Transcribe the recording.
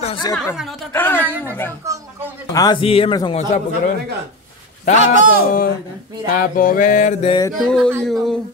Ah, sí, Emerson con sapo, quiero ver. Sapo, sapo verde tuyo.